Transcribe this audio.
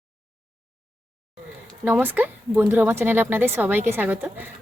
নমস্কার বন্ধুরা, আমার চ্যানেলে আপনাদের সবাইকে স্বাগত।